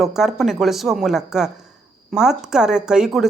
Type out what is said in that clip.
ಲೋಕಾರ್ಪಣೆಗೊಳಿಸುವ ಮೂಲಕ ಮಹತ್ಕಾರ್ಯ ಕೈಗೂಡಿ.